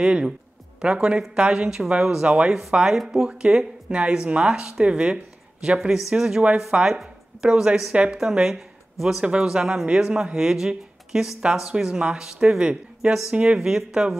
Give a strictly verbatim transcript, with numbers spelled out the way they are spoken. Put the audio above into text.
Para conectar, a gente vai usar o Wi-Fi porque, né, a Smart T V já precisa de Wi-Fi. Para usar esse app também, você vai usar na mesma rede que está a sua Smart T V. E assim evita